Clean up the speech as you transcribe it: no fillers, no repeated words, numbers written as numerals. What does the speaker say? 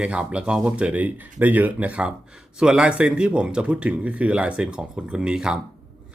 นะครับแล้วก็พบเจอได้เยอะนะครับ ส่วนลายเซ็นที่ผมจะพูดถึงก็คือลายเซ็นของคนคนนี้ครับ